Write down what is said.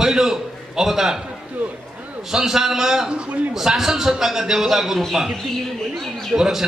पहिलो अवतार संसारमा शासन सत्ताका देवताको रूपमा गोरक्ष।